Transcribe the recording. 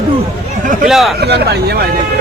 কিলা?